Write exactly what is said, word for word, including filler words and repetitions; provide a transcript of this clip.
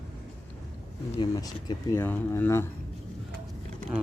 Medyo masikip yung ano.